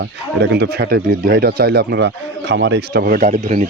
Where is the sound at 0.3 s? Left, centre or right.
Right.